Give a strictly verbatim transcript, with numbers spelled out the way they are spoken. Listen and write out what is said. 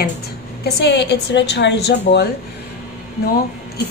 Kasi it's rechargeable, no? If